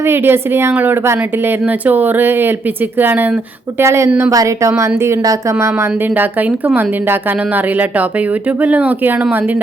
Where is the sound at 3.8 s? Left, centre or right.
Right.